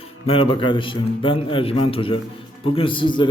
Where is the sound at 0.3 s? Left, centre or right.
Centre.